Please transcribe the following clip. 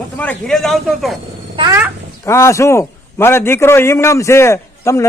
હું તમારા ઘીરે જ આવતો હતો. કા? કા શું, મારા દીકરો ઈમનામ છે તમને.